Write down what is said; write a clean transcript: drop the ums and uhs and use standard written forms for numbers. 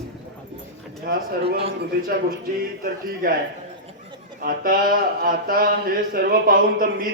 ह्या सर्व मृदेच्या गोष्टी तर ठीक आहे. आता हे सर्व पाहून तर मी.